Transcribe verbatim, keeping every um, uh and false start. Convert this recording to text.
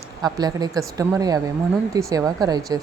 आपल्याकडे कस्टमर यावे म्हणून ती सेवा करायची असते.